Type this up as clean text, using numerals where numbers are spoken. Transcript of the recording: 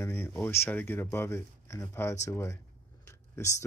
I mean? Always try to get above it and apply it away. It's